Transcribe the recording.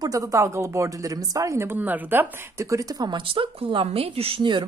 Burada da dalgalı bordelerimiz var. Yine bunları da dekoratif amaçla kullanmayı düşünüyorum.